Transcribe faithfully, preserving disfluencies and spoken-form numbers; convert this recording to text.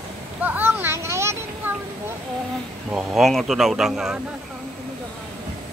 Bohongan aya dinosaurusnya. Bohong. Bohong atau udah udah nggak ada. Sekarang itu udah nggak ada.